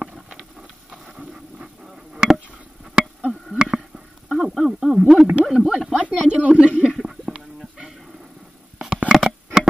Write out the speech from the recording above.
Ага. Ау, ау, ау, больно, больно, больно. Хватит меня тянуть наверх. На меня смотрит.